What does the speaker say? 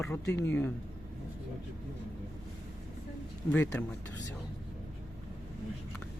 Родині витримати все.